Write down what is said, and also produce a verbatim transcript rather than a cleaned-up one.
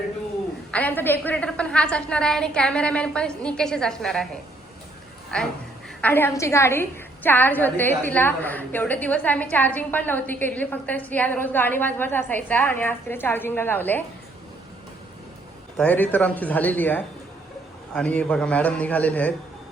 आणि आमचा डेकोरेटर पण हाच असणार आहे आणि कॅमेरामॅन पण निकेशच असणार आहे. आणि- आणि आमची गाडी चार्ज होते. तिला एवढे दिवस आम्ही चार्जिंग पण नव्हती केलेली, फक्त श्रियान रोज गाणी वाजवत असायचा आणि आज तिला चार्जिंगला लावले. तयारी तर आमची झालेली आहे आणि बघा, मॅडम निघालेले आहेत.